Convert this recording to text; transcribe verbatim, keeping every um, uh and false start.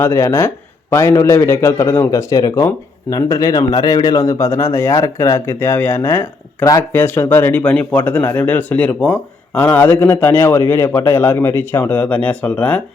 மாதிரியான பயனுள்ள வீடியோக்கள் தொடர்ந்து உங்களுக்கு கஷ்டம் இருக்கும். நண்பர்களே, நம்ம நிறைய வீடியோவில் வந்து பார்த்தோன்னா அந்த ஏர் கிராக்கு தேவையான கிராக் பேஸ்ட் வந்து ரெடி பண்ணி போட்டது நிறைய வீடியோவில் சொல்லியிருப்போம். ஆனால் அதுக்குன்னு தனியாக ஒரு வீடியோ போட்டால் எல்லாருக்குமே ரீச் ஆகுன்றதாக தனியாக சொல்கிறேன்.